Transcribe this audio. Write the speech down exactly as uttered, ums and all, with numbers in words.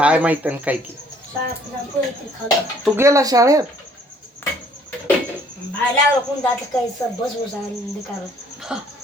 काय माहित आणि काय की. शाळेत जाऊन कोणीतरी खाल्लं. तू गेला शाळेत? बाहेर लागलं कोण जात काही सब बस बस.